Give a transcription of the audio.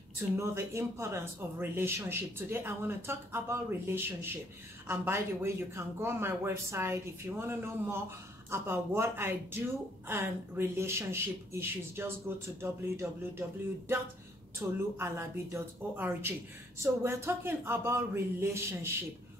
To know the importance of relationship. Today, I want to talk about relationship. And by the way, you can go on my website if you want to know more about what I do and relationship issues. Just go to www.tolualabi.org. So we're talking about relationship.